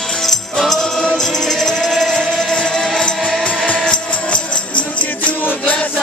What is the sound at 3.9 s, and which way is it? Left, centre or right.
Music, left.